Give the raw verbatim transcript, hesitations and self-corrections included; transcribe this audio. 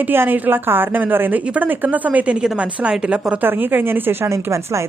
ചെയ്യാനായിട്ടുള്ള കാരണം എന്ന് പറയുന്നത്, ഇവിടെ നിൽക്കുന്ന സമയത്ത് എനിക്കത് മനസ്സിലായിട്ടില്ല. പുറത്തിറങ്ങി കഴിഞ്ഞതിന് ശേഷമാണ് എനിക്ക് മനസ്സിലായത്.